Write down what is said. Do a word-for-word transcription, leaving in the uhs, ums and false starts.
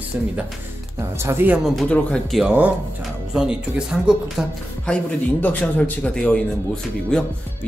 있습니다. 자, 자세히 한번 보도록 할게요. 자, 우선 이쪽에 삼구 쿡탑 하이브리드 인덕션 설치가 되어 있는 모습이고요.